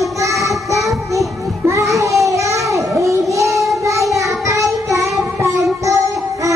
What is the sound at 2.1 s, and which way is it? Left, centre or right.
Child singing, right.